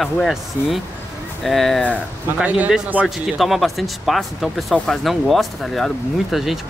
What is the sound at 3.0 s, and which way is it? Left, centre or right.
Speech, centre.